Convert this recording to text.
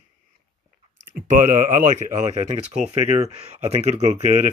But I like it. I like it. I think it's a cool figure. I think it'll go good.